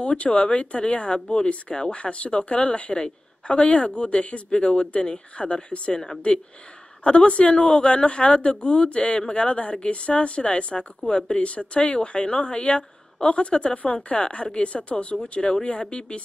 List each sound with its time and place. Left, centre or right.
0.0 s speech: left